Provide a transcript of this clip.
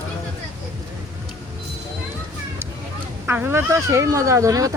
আসলে তো সেই মজা ধনিয়া পাতা।